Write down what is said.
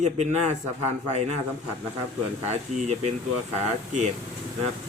จะเป็นหน้าสะพานไฟหน้าสัมผัสนะครับ ส่วนขา G จะเป็นตัวขา gate นะครับ